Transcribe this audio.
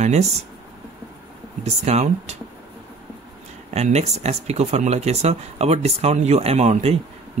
Minus discount. And next SP को formula के छ? अब डिस्काउन्ट यो एमाउन्ट है।